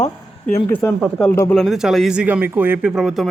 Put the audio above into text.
PM Kisan పథకాల డబ్బులు అనేది చాలా ఈజీగా మీకు ఏపీ ప్రభుత్వం.